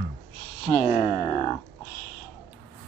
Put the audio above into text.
Sucks.